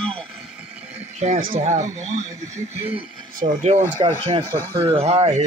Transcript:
Chance to have. So Dylan's got a chance for career high here.